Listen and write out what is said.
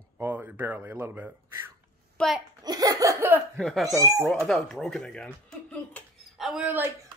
Oh, barely, a little bit. But I thought it was broken again. And we were like,